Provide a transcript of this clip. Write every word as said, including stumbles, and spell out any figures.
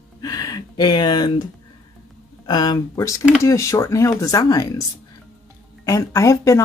And um, we're just gonna do a short nail designs. And I have been